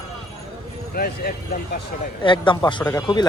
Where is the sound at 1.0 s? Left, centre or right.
Left.